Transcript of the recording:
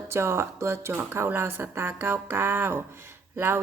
เจาะตัวเจาะเข้าลาวสตาร์99เรา